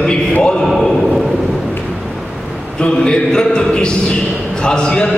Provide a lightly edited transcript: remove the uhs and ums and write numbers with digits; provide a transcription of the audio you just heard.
की फौज को जो नेतृत्व की खासियत।